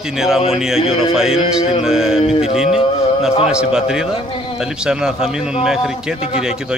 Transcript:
Την Ιερά Μονή Αγίου Ραφαήλ στην Μυτιλήνη, να έρθουν στην πατρίδα. Τα λείψανα θα μείνουν μέχρι και την Κυριακή το